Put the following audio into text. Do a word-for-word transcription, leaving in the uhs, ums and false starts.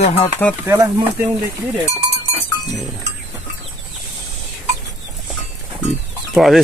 Tanto elas mantêm um leite direto. É. E pra ver.